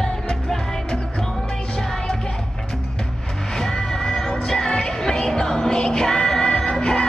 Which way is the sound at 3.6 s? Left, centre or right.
Centre.